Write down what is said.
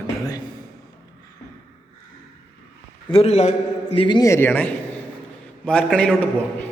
ഇതൊരു living area ആണേ. ബാൽക്കണിയിലോട്ട് പോവാം.